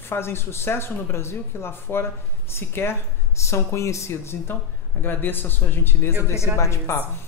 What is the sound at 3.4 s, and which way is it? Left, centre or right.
A woman's voice, left.